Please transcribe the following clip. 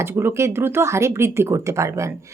গাছগুলোকে দ্রুত হারে বৃদ্ধি করতে পারবেন।